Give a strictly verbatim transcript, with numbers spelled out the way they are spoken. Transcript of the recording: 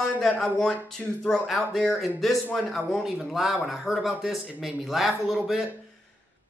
One that I want to throw out there, and this one, I won't even lie, when I heard about this, it made me laugh a little bit.